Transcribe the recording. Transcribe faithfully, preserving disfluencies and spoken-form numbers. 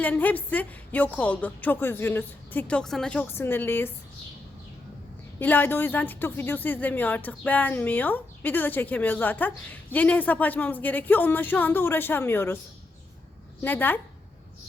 Hepsi yok oldu. Çok üzgünüz. TikTok sana çok sinirliyiz. İlayda o yüzden TikTok videosu izlemiyor artık. Beğenmiyor. Video da çekemiyor zaten. Yeni hesap açmamız gerekiyor. Onunla şu anda uğraşamıyoruz. Neden?